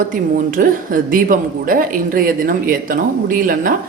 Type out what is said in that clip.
33 தீபம் கூட இன்றைய தினம் ஏற்றணும். முடியலன்னா